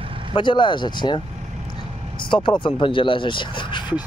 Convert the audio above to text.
Będzie leżeć, nie? 100% będzie leżeć.